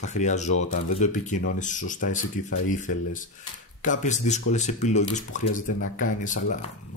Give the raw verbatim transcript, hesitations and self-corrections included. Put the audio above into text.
Θα χρειαζόταν, δεν το επικοινώνησες σωστά εσύ τι θα ήθελες. Κάποιες δύσκολες επιλογές που χρειάζεται να κάνεις, αλλά